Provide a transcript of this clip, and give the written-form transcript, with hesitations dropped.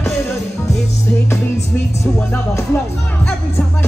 Instinct leads me to another flow. Every time I